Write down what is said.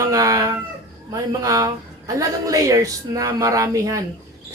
May mga alagang layers na maramihan.